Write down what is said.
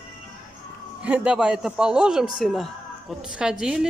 Давай это положим, сына. Вот сходили.